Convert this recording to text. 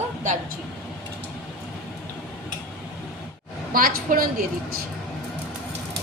দারচিনি, 5 ফোড়ন দিয়ে দিচ্ছি।